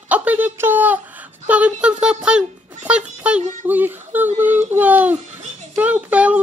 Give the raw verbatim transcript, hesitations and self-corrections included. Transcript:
Open the door.